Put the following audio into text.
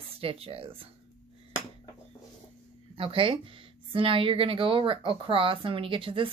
stitches. Okay, so now you're going to go across, and when you get to this